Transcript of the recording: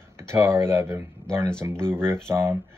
guitar that I've been learning some blue riffs on.